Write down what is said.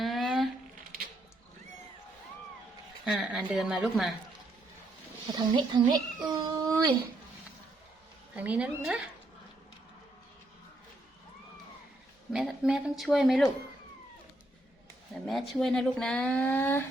เดินมาลูกมา มาทางนี้ทางนี้อุ้ย ทางนี้นะลูกนะ แม่ต้องช่วยไหมลูก เดี๋ยวแม่ช่วยนะลูกนะ